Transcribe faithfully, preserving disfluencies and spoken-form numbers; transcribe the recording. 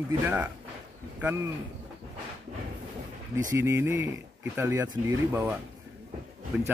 Tidak, kan di sini ini kita lihat sendiri bahwa.